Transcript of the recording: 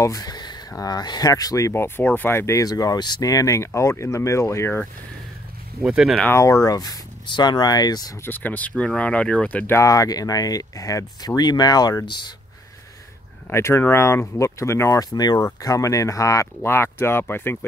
Actually, about 4 or 5 days ago, I was standing out in the middle here within an hour of sunrise, just kind of screwing around out here with a dog, and I had 3 mallards. I turned around, looked to the north, and they were coming in hot, locked up. I think